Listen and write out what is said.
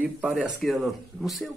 Parece que ela, não sei.